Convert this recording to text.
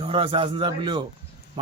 గౌరవ శాసనసభ్యులు.